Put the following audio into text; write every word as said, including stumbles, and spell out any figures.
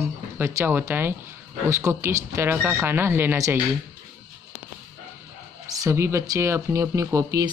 बच्चा होता है उसको किस तरह का खाना लेना चाहिए। सभी बच्चे अपनी अपनी कॉपी।